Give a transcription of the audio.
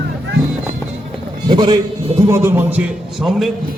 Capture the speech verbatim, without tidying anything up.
এবারে অভিবাদন মঞ্চে সামনে।